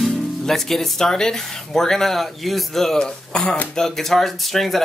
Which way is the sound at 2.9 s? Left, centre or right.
Centre.